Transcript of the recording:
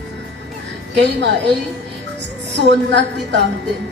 Keima eisonna ti tante.